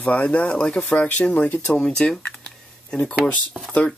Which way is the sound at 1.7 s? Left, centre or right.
Centre.